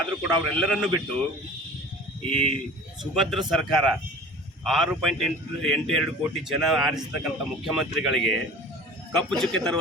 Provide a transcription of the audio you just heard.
ಆದರೂ ಕೂಡ ಅವರೆಲ್ಲರನ್ನೂ ಬಿಟ್ಟು ಈ ಸುಭದ್ರ ಸರ್ಕಾರ 6.882 ಕೋಟಿ ಜನ ಆರಿಸತಕ್ಕಂಥ ಮುಖ್ಯಮಂತ್ರಿಗಳಿಗೆ ಕಪ್ಪು ಚುಕ್ಕೆ ತರುವ.